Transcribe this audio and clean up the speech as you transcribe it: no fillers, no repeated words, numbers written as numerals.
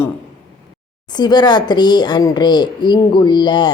சிவராத்திரி அன்று இங்குள்ள.